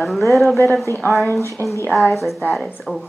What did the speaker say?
A little bit of the orange in the eye, but that is okay.